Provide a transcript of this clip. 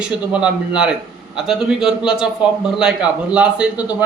तुम्हाला मिळणार आहेत. आता तुम्ही घरकुलाचा फॉर्म भरलाय का? भरला असेल तर तुम्हाला.